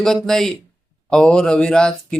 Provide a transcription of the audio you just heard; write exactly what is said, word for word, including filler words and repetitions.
शकत नाही. अहो रविराज.